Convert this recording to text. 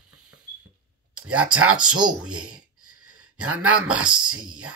Yatatsuye. Yanamasia.